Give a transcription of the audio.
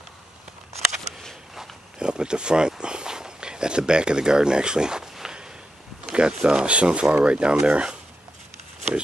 Up at the front, at the back of the garden actually. Got the sunflower right down there. There's